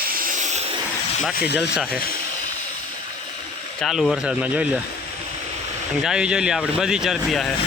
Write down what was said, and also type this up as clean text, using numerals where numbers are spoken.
બાકી જલસા છે ચાલુ વરસાદમાં, જોઈ લે. અને ગાયું જોઈ લે, આપણે બધી ચરતી છે.